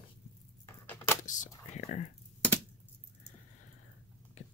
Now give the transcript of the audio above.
This over here. Get